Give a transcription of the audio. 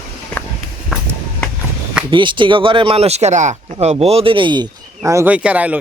বৃষ্টি করে মানুষ কেরা? ও বৌদি নেই, আমি কই কেরাইলো।